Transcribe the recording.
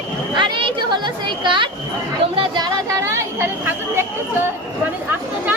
আর এই যে হলো সেই কাঠ, তোমরা যারা যারা এখানে ঠাকুর দেখতে মানে আসতে চাও।